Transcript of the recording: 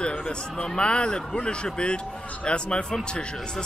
Das normale bullische Bild erstmal vom Tisch ist.